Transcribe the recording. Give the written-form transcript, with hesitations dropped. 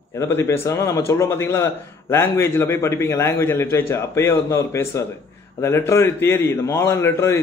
எதை பற்றி பேசுகிறாங்கன்னா, நம்ம சொல்கிறோம் பார்த்தீங்களா, லாங்குவேஜில் போய் படிப்பீங்க, language and literature, அப்பயே வந்து அவர் பேசுகிறாரு. அந்த லிட்ரரி தியரி, இந்த மாடர்ன் லிட்ரரி.